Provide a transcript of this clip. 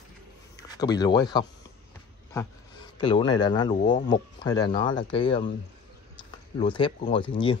Có bị lũa hay không ha. Cái lũa này là nó lũa mục hay là nó là cái lũa thép của ngoài thiên nhiên.